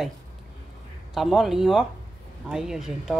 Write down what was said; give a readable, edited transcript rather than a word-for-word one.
Tá molinho, ó. Aí, gente, ó.